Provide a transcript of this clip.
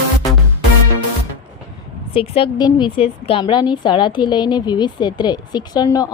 શિક્ષક દિન વિશેષ. ગામડાની શાળાથી લઈને વિવિધ ક્ષેત્રે શિક્ષણનો.